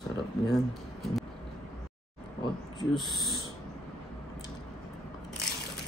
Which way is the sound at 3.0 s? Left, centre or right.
Centre.